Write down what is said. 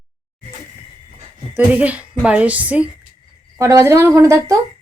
তো এদিকে বাড়ি এসেছি। কটা বাজে মানে ফোনে দেখতো?